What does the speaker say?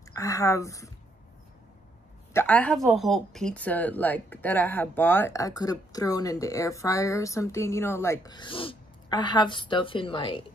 I have a whole pizza like that I have bought. I could have thrown in the air fryer or something, you know, like I have stuff in my